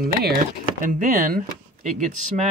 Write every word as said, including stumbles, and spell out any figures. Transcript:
There, and then it gets smashed.